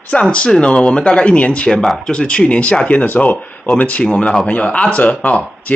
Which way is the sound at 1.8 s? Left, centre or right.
Centre.